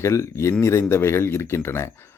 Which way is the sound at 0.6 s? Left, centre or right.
Left.